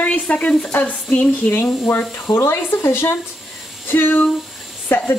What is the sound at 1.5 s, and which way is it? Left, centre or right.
Speech, left.